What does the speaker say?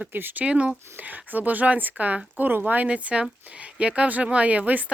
Харківщину, Слобожанська коровайниця, яка вже має виставку.